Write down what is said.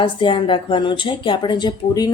ખાસ ધ્યાન રાખવાનું છે કે આપણે જે પૂરીનો